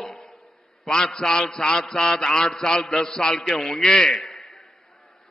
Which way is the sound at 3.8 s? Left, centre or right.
Centre.